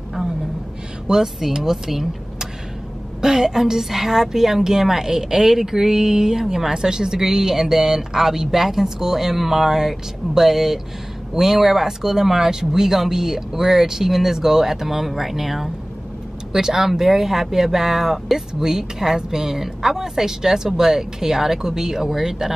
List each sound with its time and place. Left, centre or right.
1.0 s speech: centre
3.2 s speech: centre
6.7 s speech: right